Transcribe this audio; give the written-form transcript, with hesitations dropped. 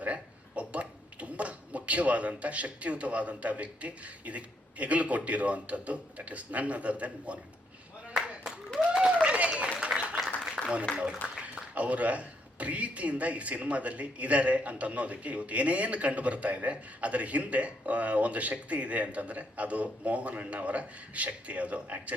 ಒಬ್ಬ ತುಂಬ ಮುಖ್ಯವಾದಂಥ, ಶಕ್ತಿಯುತವಾದಂಥ ವ್ಯಕ್ತಿ ಇದಕ್ಕೆ ಹೆಗಲು ಕೊಟ್ಟಿರುವಂಥದ್ದು, that is none other than Mohanna. ಮೋಹನಣ್ಣವರು ಅವರ ಪ್ರೀತಿಯಿಂದ ಈ ಸಿನಿಮಾದಲ್ಲಿ ಇದ್ದಾರೆ ಅಂತ ಅನ್ನೋದಕ್ಕೆ ಇವತ್ತು ಏನೇನು ಕಂಡು ಬರ್ತಾ ಇದೆ, ಅದರ ಹಿಂದೆ ಒಂದು ಶಕ್ತಿ ಇದೆ ಅಂತಂದರೆ ಅದು ಮೋಹನಣ್ಣವರ ಶಕ್ತಿ ಅದು ಆ್ಯಕ್ಚುಲಿ.